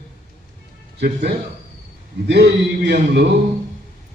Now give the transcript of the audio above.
చెప్తే ఇదే ఈవీఎంలు.